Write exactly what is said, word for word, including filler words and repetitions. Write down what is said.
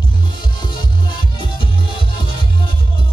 (no speech)